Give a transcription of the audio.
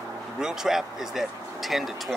The real trap is that 10 to 20.